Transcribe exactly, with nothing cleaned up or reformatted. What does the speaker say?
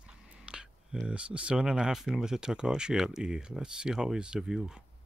Uh, seven and a half millimeter Takahashi L E. Let's see how is the view.